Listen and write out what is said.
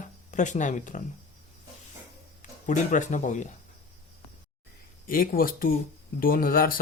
प्रश्न आहे मित्रांनो. पुढील प्रश्न पाहूया. एक वस्तू 2000.